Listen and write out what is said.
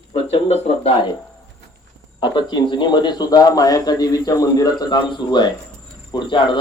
प्रचंड श्रद्धा आहे. आता चिंचणीमध्ये सुद्धा मायाका देवीच्या मंदिराचं काम सुरू आहे. पुढच्या 8-10